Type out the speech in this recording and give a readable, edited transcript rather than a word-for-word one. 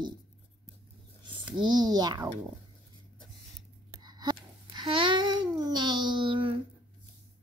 Xiao. Her name.